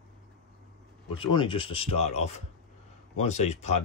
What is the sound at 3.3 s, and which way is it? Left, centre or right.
Speech, left.